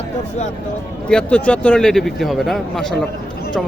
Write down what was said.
73-74 হলে এটা বিক্রি হবে না? মাশাআল্লাহ।